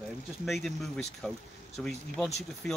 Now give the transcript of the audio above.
There, we just made him move his coat, so he wants you to feel.